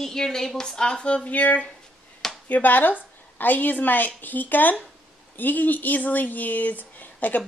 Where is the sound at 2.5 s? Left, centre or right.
Left.